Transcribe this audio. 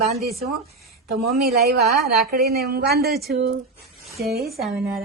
બાંધીશું. તો મમ્મી લાવ્યા રાખડીને હું બાંધું છું. જય સ્વામિનારાયણ.